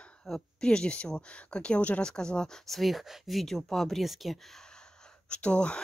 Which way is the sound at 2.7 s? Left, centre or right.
Centre.